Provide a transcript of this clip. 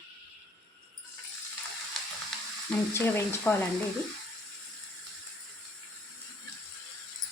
మంచిగా వేయించుకోవాలండి ఇది.